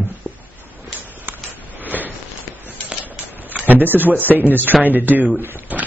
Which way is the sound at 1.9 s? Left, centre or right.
Right.